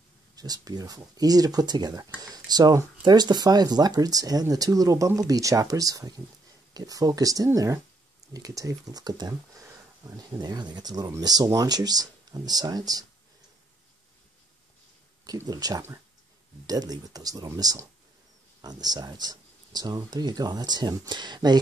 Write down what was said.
Just beautiful. Easy to put together. So there's the 5 leopards and the 2 little bumblebee choppers. If I can get focused in there, you can take a look at them. And here they are. They got the little missile launchers on the sides. Cute little chopper. Deadly with those little missile on the sides. So there you go. That's him. Now you